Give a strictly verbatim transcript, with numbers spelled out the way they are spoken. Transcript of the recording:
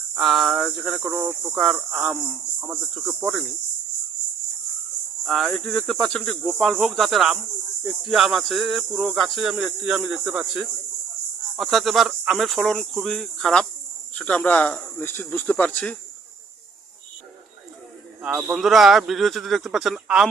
আর যেখানে কোনো প্রকার আম আমাদের চোখে পড়েনি। আহ, এটি দেখতে পাচ্ছেন এটি গোপালভোগ জাতের আম। একটি আম আছে পুরো গাছে, আমি একটি আমি দেখতে পাচ্ছি। অর্থাৎ এবার আমের ফলন খুবই খারাপ, সেটা আমরা নিশ্চিত বুঝতে পারছি। আহ, বন্ধুরা, ভিডিওতে দেখতে পাচ্ছেন আম।